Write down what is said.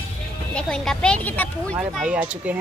देखो इनका पेट कितना फूल। हमारे भाई आ चुके हैं।